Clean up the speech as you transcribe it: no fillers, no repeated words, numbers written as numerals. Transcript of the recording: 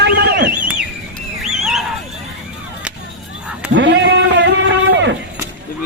వెళ్ళే రౌండ్, ఐదో రౌండ్.